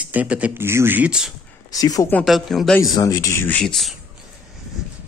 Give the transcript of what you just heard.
Tempo é tempo de jiu-jitsu. Se for contar, eu tenho 10 anos de jiu-jitsu.